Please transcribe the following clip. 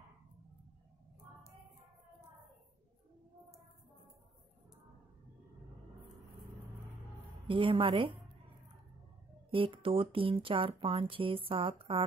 ये हमारे 1 2 3 4 5 6 7 8।